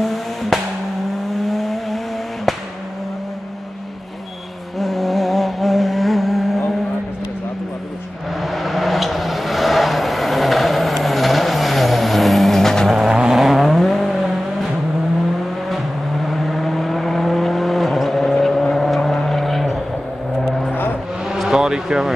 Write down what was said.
Storica.